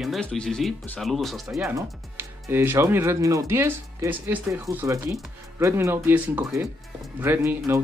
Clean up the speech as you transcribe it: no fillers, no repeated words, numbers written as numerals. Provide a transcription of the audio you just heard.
Viendo esto, y si sí, pues saludos hasta allá, ¿no? Xiaomi Redmi Note 10, que es este justo de aquí, Redmi Note 10 5G, Redmi Note.